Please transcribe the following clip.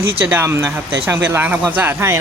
ที่จะดำนะครับ แต่ช่างเพชรล้างทำความสะอาดให้